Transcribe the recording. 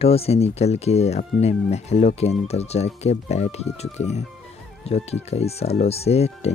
से निकल के अपने महलों के अंदर जाके बैठ ही चुके हैं, जो कि कई सालों से।